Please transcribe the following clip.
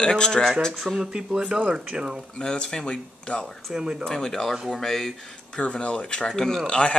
Extract from the people at Dollar General. No, that's Family Dollar. Family Dollar. Family Dollar Gourmet Pure Vanilla Extract. And I